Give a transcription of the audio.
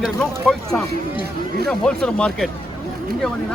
இருக்கிறோம் ஹோல்சாங். இதுதான் wholesale market. இங்கே வந்தீங்கன்னா.